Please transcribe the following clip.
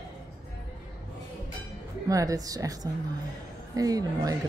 Maar dit is echt een hele mooie.